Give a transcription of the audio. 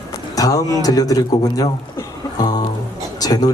다음 들려드릴 곡은요. 제 노래.